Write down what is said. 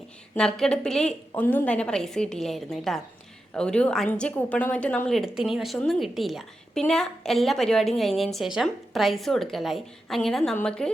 നറുക്കെടുപ്പിൽ ഒന്നും തന്നെ പ്രൈസ് കിട്ടിയില്ലായിരുന്നു കേട്ടോ. ഒരു 5 കൂപ്പണോ മറ്റോ നമ്മൾ എടുത്തിന്, പക്ഷെ ഒന്നും കിട്ടിയില്ല. പിന്നെ എല്ലാ പരിപാടിയും കഴിഞ്ഞതിന് ശേഷം പ്രൈസ് കൊടുക്കലായി. അങ്ങനെ നമുക്ക്.